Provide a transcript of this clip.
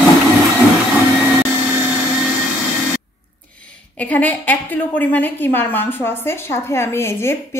এখানে 1 কিলো পরিমাণে কিমার মাংস আছে, সাথে আমি এই যে